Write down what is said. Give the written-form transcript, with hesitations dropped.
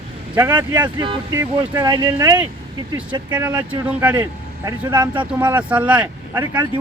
जगातली असली कुठलीही गोष्ट राहिलेली नाही की ती शेतकऱ्याला चिरडून काढेल. तरी सुद्धा आमचा तुम्हाला सल्ला आहे. अरे काल.